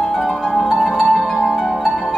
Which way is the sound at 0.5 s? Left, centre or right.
Centre.